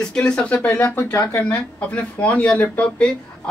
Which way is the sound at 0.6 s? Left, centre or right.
Left.